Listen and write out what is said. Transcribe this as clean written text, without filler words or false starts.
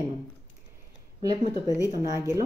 Βλέπουμε το παιδί, τον άγγελο.